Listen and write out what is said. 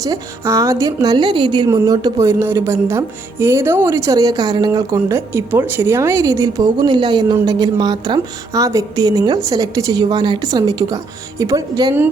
ആദ്യം നല്ല രീതിയിൽ മുന്നോട്ട് പോയിരുന്ന ഒരു ബന്ധം ഏതോ ഒരു ചെറിയ കാരണങ്ങൾ കൊണ്ട് ഇപ്പോൾ ശരിയായ രീതിയിൽ പോകുന്നില്ല എന്നുണ്ടെങ്കിൽ മാത്രം ആ വ്യക്തിയെ നിങ്ങൾ സെലക്ട് ചെയ്യുവാനായിട്ട് ശ്രമിക്കുക. ഇപ്പോൾ രണ്ട്